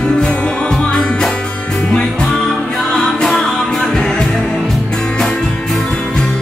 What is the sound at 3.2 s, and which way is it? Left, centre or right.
Music, centre.